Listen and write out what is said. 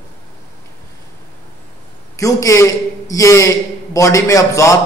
क्योंकि ये बॉडी में अब्जॉर्ब।